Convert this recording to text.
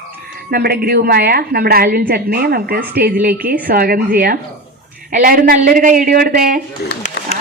നമ്മുടെ ഗ്രൂമായ നമ്മുടെ ആൽവിൻ ചേട്ടനെ നമുക്ക് സ്റ്റേജിലേക്ക് സ്വാഗതം ചെയ്യാം. എല്ലാവരും നല്ലൊരു കൈയടി കൊടുത്തേ.